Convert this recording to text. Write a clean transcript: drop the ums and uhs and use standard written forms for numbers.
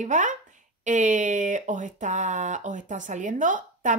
Os está saliendo.